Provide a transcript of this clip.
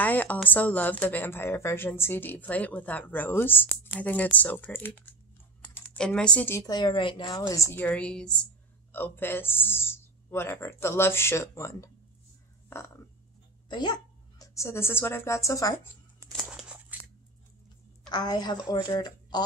I also love the vampire version CD plate with that rose. I think it's so pretty. In my CD player right now is Yuri's Opus, whatever, the Love Shoot one. But yeah, so this is what I've got so far. I have ordered all.